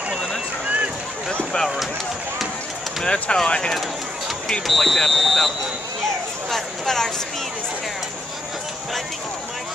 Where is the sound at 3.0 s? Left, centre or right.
Left.